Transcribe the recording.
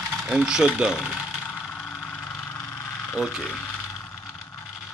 And shut down. Okay.